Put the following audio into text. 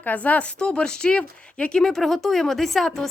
За 100 борщів, які ми приготуємо 10